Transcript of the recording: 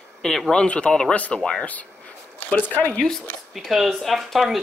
And it runs with all the rest of the wires. But it's kind of useless because after talking to